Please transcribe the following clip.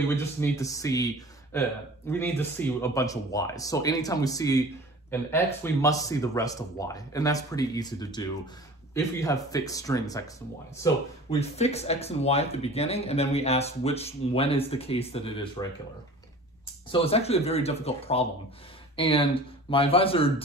We just need to see, a bunch of y's. So anytime we see an x, we must see the rest of y. And that's pretty easy to do if you have fixed strings x and y. So we fix x and y at the beginning, and then we ask when is the case that it is regular. So it's actually a very difficult problem. And my advisor,